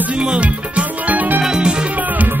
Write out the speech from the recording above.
Mo.